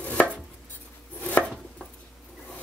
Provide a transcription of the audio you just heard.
(no speech)